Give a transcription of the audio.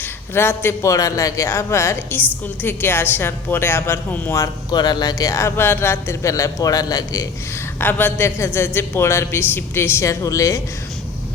রাতে পড়া লাগে, আবার স্কুল থেকে আসার পরে আবার হোমওয়ার্ক করা লাগে, আবার রাতের বেলায় পড়া লাগে। আবার দেখা যায় যে পড়ার বেশি প্রেশার হলে।